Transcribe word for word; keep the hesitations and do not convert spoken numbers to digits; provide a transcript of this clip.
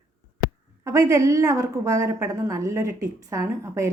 അപ്പോൾ ഇതെല്ലാവർക്കും ഉപകാരപ്പെടുന്ന നല്ലൊരു ടിപ്സാണ്. അപ്പോൾ.